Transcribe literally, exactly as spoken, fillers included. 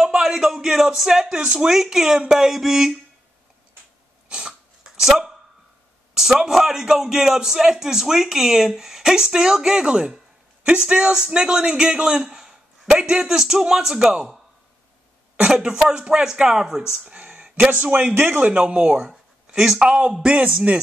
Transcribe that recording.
Somebody gonna get upset this weekend, baby. Some, somebody gonna get upset this weekend. He's still giggling. He's still sniggling and giggling. They did this two months ago at the first press conference. Guess who ain't giggling no more? He's all business.